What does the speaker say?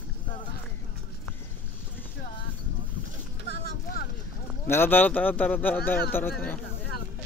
দাঁড়া, দাঁড়া, দাঁড়া, দাঁড়া।